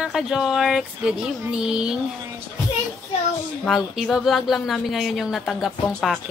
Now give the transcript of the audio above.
Ka-Jorks! Good evening! Iba-vlog lang namin ngayon yung natanggap kong package.